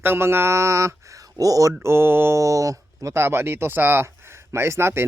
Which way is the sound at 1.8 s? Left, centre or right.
Right.